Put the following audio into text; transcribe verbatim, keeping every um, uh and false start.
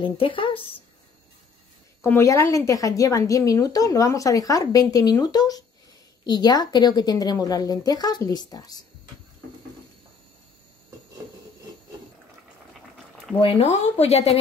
Lentejas. Como ya las lentejas llevan diez minutos, lo vamos a dejar veinte minutos y ya creo que tendremos las lentejas listas. Bueno, pues ya tenemos.